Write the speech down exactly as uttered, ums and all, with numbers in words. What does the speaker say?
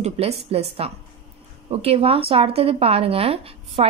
Into plus plus தான். ஓகேவா? So அடுத்தது பாருங்க.